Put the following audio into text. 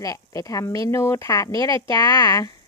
แหละไปทำเมนูถาดนี้แหละจ้า